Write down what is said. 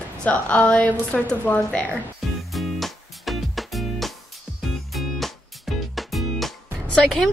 So I will start the vlog there. So I came